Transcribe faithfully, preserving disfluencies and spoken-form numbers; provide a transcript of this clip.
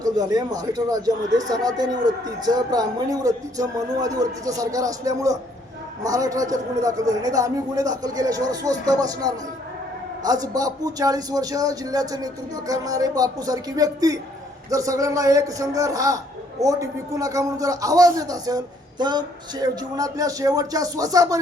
दाखल झाले. महाराष्ट्र राज्यामध्ये सनातनी वृत्तीचं, ब्राह्मणी वृत्तीचं, मनुवादी वृत्तीचं सरकार असल्यामुळं महाराष्ट्र राज्यात गुन्हे दाखल झाले नाही, तर आम्ही गुन्हे दाखल केल्याशिवाय स्वस्थ बसणार नाही. आज बापू चाळीस वर्ष जिल्ह्याचं नेतृत्व करणारे बापूसारखी व्यक्ती जर सगळ्यांना एक संघ राहा, वोट विकू नका म्हणून जर आवाज येत असेल, तर शे जीवनातल्या शेवटच्या श्वासापर्यंत.